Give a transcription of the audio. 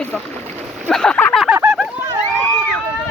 있어.